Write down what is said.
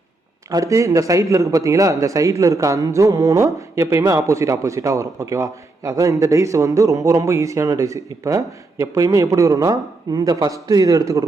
அடுத்து இந்த சைடில் இருக்குது பார்த்தீங்களா, இந்த சைடில் இருக்க 5ம் 3ம் எப்பயுமே ஆப்போசிட் ஆப்போசிட்டாக வரும். ஓகேவா? அதான் இந்த டைஸ் வந்து ரொம்ப ரொம்ப ஈஸியான டைஸ். இப்போ எப்பயுமே எப்படி வரும்னா, இந்த ஃபஸ்ட்டு இதை எடுத்துக்கிட்டு.